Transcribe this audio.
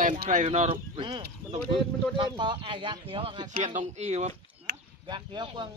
ไกลนอ เชียดตรงอี้วะ